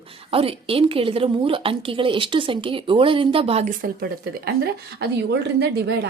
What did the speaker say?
ಅವ್ರು ಏನ್ ಕೇಳಿದ್ರೆ, ಮೂರು ಅಂಕಿಗಳ ಎಷ್ಟು ಸಂಖ್ಯೆ 7ರಿಂದ ಭಾಗಿಸಲ್ಪಡುತ್ತದೆ? ಅಂದ್ರೆ ಅದು 7ರಿಂದ ಡಿವೈಡ್.